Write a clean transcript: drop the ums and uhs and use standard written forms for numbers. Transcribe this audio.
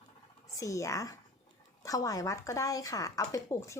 เสีย ถวายวัดก็ได้ค่ะ เอาไปปลูกที่